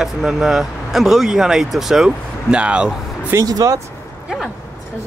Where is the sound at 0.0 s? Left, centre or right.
Centre.